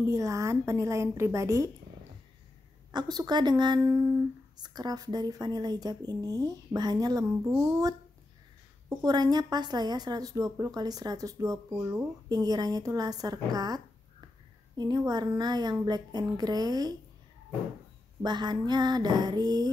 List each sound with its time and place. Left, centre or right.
0.1 s a woman's voice: centre
2.9 s a woman's voice: centre
14.8 s a woman's voice: centre
18.2 s a woman's voice: centre